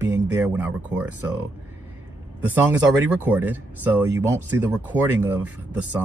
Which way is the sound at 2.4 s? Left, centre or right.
Centre.